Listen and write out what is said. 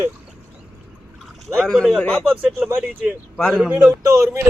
Like பண்ணுங்க. Pop-up செட்ல மாட்டிக்கிச்சு. பாருங்க. ஒரு மீனை விட்டோம், ஒரு மீன்.